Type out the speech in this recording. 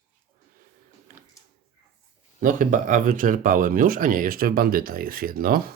No chyba, a wyczerpałem już. A nie, jeszcze bandyta jest jedno.